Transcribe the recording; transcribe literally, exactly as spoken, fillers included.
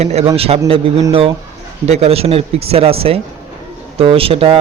এবং সামনে বিভিন্ন ডেকোরেশনের পিকচার আছে, তো সেটা।